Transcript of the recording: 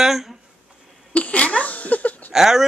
Anna? Aaron.